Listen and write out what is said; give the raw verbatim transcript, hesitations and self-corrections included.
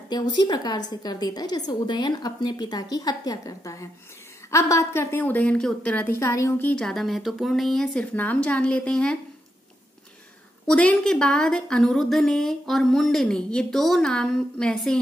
हत्या उसी प्रकार से कर देता है जैसे उदयन अपने पिता की हत्या करता है। अब बात करते हैं उदयन के उत्तराधिकारियों की, ज्यादा महत्वपूर्ण नहीं है, सिर्फ नाम जान लेते हैं। उदयन के बाद अनुरुद्ध ने और मुंड ने, ये दो नाम ऐसे।